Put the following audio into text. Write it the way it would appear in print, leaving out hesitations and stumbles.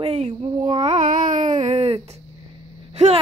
Wait, what?